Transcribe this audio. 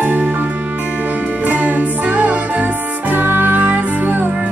And so the stars will.